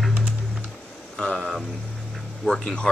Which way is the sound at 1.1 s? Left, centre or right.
Centre.